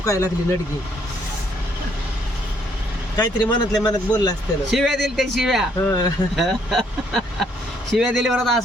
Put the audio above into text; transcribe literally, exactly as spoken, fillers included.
काय लागली नडगी, काहीतरी मनातल्या मनात बोलला असतं. शिव्या दिल ते शिव्या. शिव्या दिली बरं.